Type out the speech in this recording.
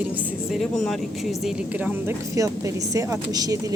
Sizlere bunlar 250 gramlık, fiyatları ise 67 lira.